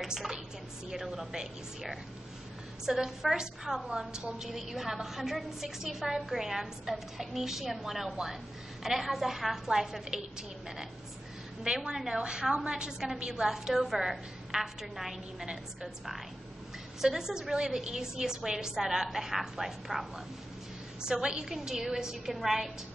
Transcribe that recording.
So that you can see it a little bit easier. So the first problem told you that you have 165 grams of technetium 101, and it has a half-life of 18 minutes. And they want to know how much is going to be left over after 90 minutes goes by. So this is really the easiest way to set up a half-life problem. So what you can do is you can write